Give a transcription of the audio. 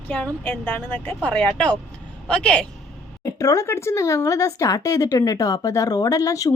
എന്താണെന്നൊക്കെ പറയാട്ടോ. ഓക്കെ, പെട്രോളൊക്കെ അടിച്ച് ഞങ്ങളിതാ സ്റ്റാർട്ട് ചെയ്തിട്ടുണ്ട് കേട്ടോ. അപ്പോൾ ഇതാ റോഡെല്ലാം.